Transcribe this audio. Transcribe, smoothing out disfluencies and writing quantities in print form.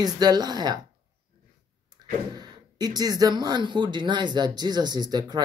Is the liar. It is the man who denies that Jesus is the Christ.